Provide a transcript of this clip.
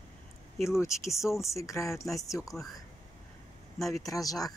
И лучики солнца играют на стеклах, на витражах.